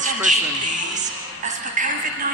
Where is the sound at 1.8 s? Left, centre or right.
Right.